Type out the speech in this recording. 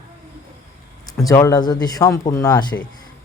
জলটা যদি সম্পূর্ণ আসে।